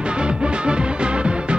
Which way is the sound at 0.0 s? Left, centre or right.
Right.